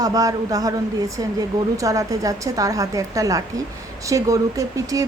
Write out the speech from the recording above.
আবার উদাহরণ দিয়েছেন যে গরু চড়াতে যাচ্ছে, তার হাতে একটা লাঠি, সে গরুকে পিটিয়ে।